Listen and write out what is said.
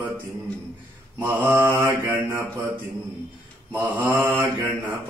మహాగణపతిం మహాగణపతిం.